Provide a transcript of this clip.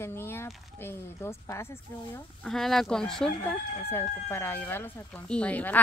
Tenía dos pases, creo yo. Ajá, la consulta. Ajá, o sea, para llevarlos a consulta.